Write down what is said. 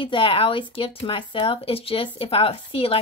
That I always give to myself. It's just if I see